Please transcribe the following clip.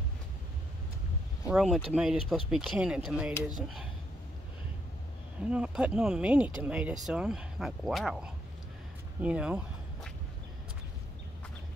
Roma tomatoes supposed to be canning tomatoes, and I'm not putting on many tomatoes, so I'm like, wow, you know.